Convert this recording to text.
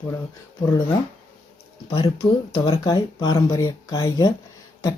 பொருள் தான் பருப்பு, துவரக்காய், பாரம்பரிய காய்கள்.